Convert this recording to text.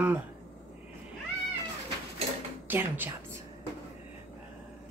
Get him, Chops.